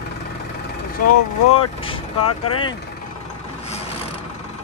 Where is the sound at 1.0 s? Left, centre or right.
Left.